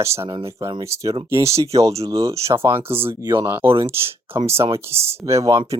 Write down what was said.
Kaç tane örnek vermek istiyorum. Gençlik Yolculuğu, Şafak'ın Kızı Yona, Orange, Kamisama Kiss ve Vampir.